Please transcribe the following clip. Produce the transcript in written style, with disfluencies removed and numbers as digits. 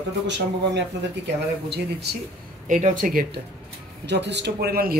যতটুকু সম্ভব আমি আপনাদেরকে ক্যামেরায় বুঝিয়ে দিচ্ছি। এটা হচ্ছে গেটটা, যথেষ্ট পরিমাণ।